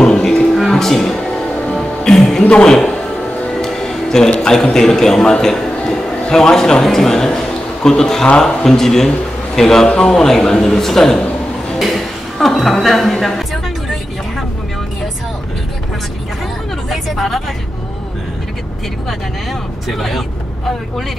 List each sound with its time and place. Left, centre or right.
0.0 s music: centre
2.4 s speech: left
3.6 s music: centre
4.7 s a man's voice: centre
11.8 s a sound: centre
12.8 s music: centre
16.9 s a sound: centre
19.9 s speech: centre